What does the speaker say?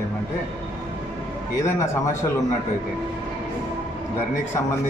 ఏమంటే ఏదైనా సమస్యలు ఉన్నట్టయితే ధరణికి సంబంధించి.